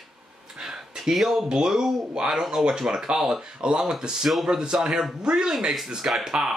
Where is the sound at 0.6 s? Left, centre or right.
Centre.